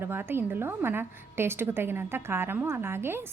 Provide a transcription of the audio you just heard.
తర్వాత ఇందులో మన టేస్ట్కు తగినంత కారము, అలాగే.